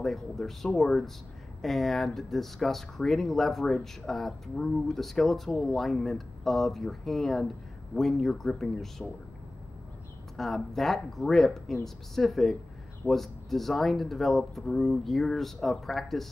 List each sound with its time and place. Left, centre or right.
0.0 s speech: centre
10.3 s speech: centre